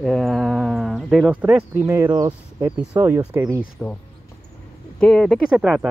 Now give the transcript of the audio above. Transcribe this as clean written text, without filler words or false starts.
De los tres primeros episodios que he visto. ¿De qué se trata?